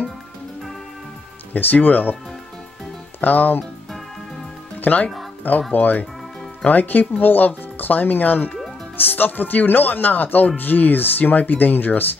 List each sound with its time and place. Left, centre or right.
1.5 s speech: left
3.2 s speech: left
4.8 s speech: left